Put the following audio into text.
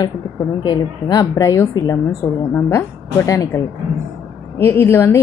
குட்டி போடும் கேள்விப்பட்டிருக்கேன். பிரையோஃபில்லம்னு சொல்லுவோம் நம்ம பொட்டானிக்கல். இதில் வந்து.